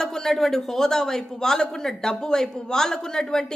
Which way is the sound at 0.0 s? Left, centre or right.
Centre.